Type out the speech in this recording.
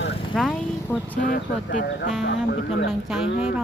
ไลค์กดแชร์กดติดตามเป็นกำลังใจให้เรา